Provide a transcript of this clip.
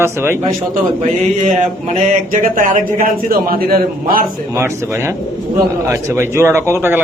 আছে ভাই? ভাই শতভাগ ভাই, এই মানে এক জায়গাতে আরেক জায়গায় আনছি তো মাদিরার মারছে। মারছে ভাই, হ্যাঁ। আচ্ছা ভাই, জোড়াটা কত টাকা?